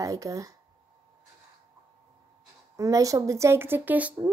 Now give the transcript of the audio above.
Kijken. Meestal betekent de kist.